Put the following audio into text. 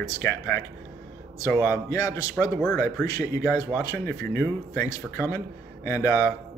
Scat Pack. So yeah, just spread the word. I appreciate you guys watching. If you're new, thanks for coming. And